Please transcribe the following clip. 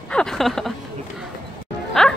Hah?